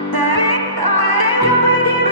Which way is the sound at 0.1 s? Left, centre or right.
Right.